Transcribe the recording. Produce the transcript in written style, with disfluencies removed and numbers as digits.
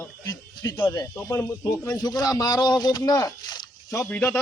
પીધો છે. તો પણ છોકરાને છોકરા મારો હો કોક ના છો પીધો.